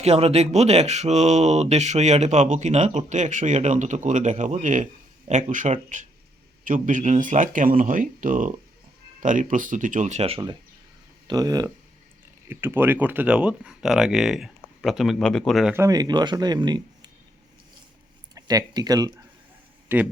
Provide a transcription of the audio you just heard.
আজকে আমরা দেখব যে 100-150 ইয়ার্ডে পাবো কি না করতে, 100 ইয়ার্ডে অন্তত করে দেখাবো যে 61 24 গ্রেনের স্লাগ কেমন হয়। তো তারই প্রস্তুতি চলছে আসলে। তো একটু পরে করতে যাব, তার আগে প্রাথমিকভাবে করে রাখলাম। এগুলো আসলে এমনি ট্যাকটিক্যাল টেপ।